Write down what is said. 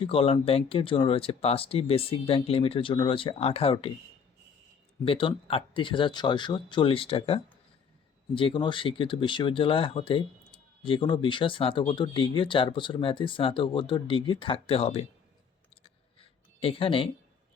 কল্যাণ ব্যাংকের জন্য রয়েছে 5টি, বেসিক ব্যাংক লিমিটেডের জন্য রয়েছে 18টি। বেতন 38,640 টাকা। যে কোনো স্বীকৃত বিশ্ববিদ্যালয় হতে যে কোনো বিষয় স্নাতকোত্তর ডিগ্রি, 4 বছর মেয়াদী স্নাতকোত্তর ডিগ্রি থাকতে হবে। এখানে।